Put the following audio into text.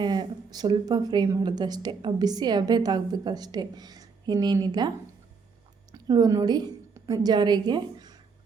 ಸ್ವಲ್ಪ ಫ್ರೈ ಮಾಡೋದಷ್ಟೇ, ಆ ಬಿಸಿ ಹಬೆ ತಾಗಬೇಕಷ್ಟೇ, ಇನ್ನೇನಿಲ್ಲ. ಇವಾಗ ನೋಡಿ, ಜಾರಿಗೆ.